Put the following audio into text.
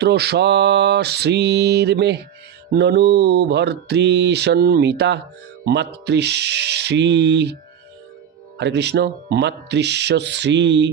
শ্রীর্মে ননু ভর্তৃসন্মিতা মাতৃশ্রী। Hare Krishna. মাতৃশ্রী।